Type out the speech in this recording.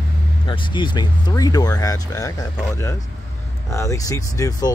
Or excuse me, three-door hatchback. I apologize. These seats do fold.